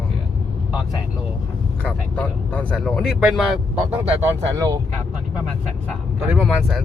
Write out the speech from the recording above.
ตอนแสนโลครับ ครับ แสนกิโล ตอนแสนโลนี่เป็นมาตั้งแต่ตอนแสนโล ครับ ตอนนี้ประมาณ130,000 ตอนนี้ประมาณแสน